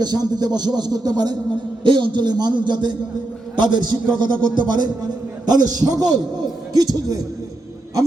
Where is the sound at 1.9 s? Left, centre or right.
Right.